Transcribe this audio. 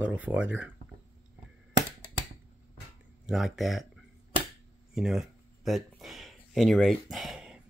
Little farther. Like that, you know. But at any rate,